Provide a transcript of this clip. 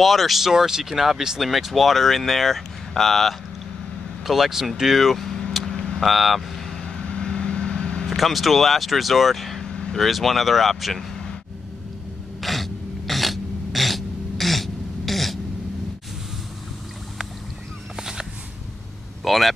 Water source, you can obviously mix water in there, collect some dew. If it comes to a last resort, there is one other option. Bon.